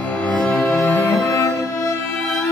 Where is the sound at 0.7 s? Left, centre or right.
Left.